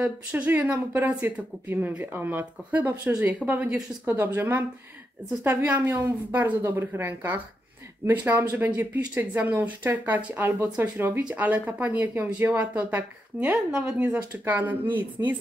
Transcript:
Przeżyje nam operację, to kupimy. Mówię, o matko, chyba przeżyje, chyba będzie wszystko dobrze. Zostawiłam ją w bardzo dobrych rękach. Myślałam, że będzie piszczeć za mną, szczekać albo coś robić, ale ta pani jak ją wzięła, to tak, nie? Nawet nie zaszczekała, nic, nic.